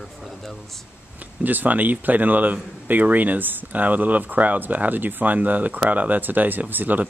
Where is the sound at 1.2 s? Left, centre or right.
Right.